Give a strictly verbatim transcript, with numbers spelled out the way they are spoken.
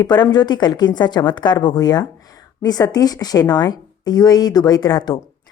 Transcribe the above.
परमज्योती कल्कींचा चमत्कार बघूया. मी Satish Shenoy, U A E, दुबईत राहतो.